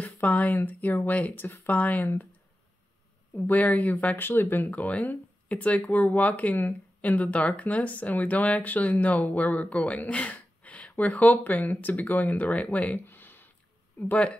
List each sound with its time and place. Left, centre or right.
0.0 s speech: left
3.3 s speech: left
13.0 s a sound: left
14.0 s speech: left